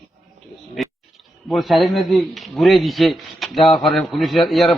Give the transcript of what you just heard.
বলে সাইরেন নদী ঘুরে দিছে, দেওয়ার পরে পুলিশের ইয়ার।